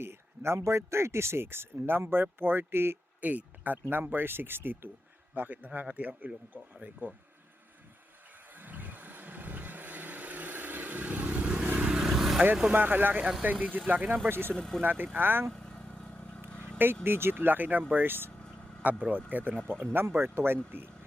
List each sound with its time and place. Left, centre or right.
0.0 s speech: right
3.2 s speech: right
5.3 s speech: right
8.5 s vehicle: right
12.0 s vehicle: centre
12.7 s speech: right
14.3 s speech: right
14.5 s speech: centre
14.8 s speech: right
15.5 s vehicle: centre
16.7 s speech: right
18.8 s speech: right
19.5 s speech: centre
19.8 s speech: right